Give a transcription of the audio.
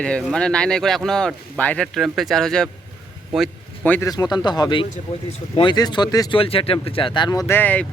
মানে নাই নাই করে এখনও বাইরের টেম্পারেচার হচ্ছে 35 মতন তো হবেই, 35-36 চলছে টেম্পারেচার। তার মধ্যে এই।